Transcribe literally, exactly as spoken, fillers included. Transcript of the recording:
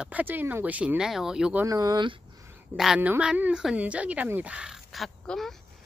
파져 있는 곳이 있나요? 요거는 나눔한 흔적이랍니다. 가끔.